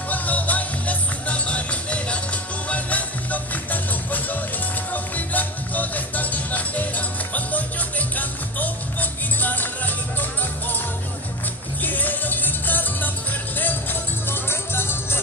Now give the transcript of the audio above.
Cuando bailas una marinera, tú bailando pintas los colores, rojo y blanco de esta mi bandera. Cuando yo te canto con guitarra y con cajón, quiero gritar tan fuerte con todo el.